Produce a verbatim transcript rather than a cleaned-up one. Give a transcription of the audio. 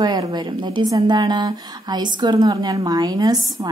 വരും. That is എന്താണ്? I square എന്ന് പറഞ്ഞാൽ മൈനസ്.